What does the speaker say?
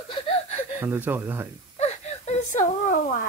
噴到周圍都係。我隻手啊。